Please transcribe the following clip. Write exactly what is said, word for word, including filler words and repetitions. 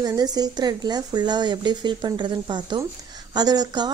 வந்து சில்க் த்ரெட்டில் ஃபுல்லாக எப்படி ஃபில் பண்ணுறதுன்னு பார்த்தோம். அதோட கா.